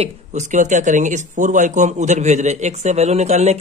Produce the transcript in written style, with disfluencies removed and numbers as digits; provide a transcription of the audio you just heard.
उसके बाद क्या करेंगे, इस 4y को हम उधर भेज रहे हैं, x का वैल्यू निकालने।